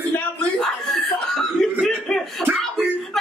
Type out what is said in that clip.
Now, please.